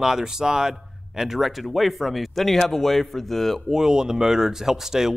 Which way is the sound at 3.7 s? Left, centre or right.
Centre.